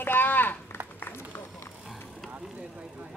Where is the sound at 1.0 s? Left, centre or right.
Left.